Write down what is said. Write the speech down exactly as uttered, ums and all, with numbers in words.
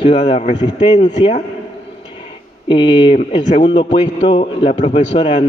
Ciudad de Resistencia. Eh, el segundo puesto, la profesora.